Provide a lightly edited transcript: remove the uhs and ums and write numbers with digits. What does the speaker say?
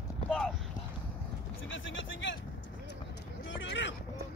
Single, single, single.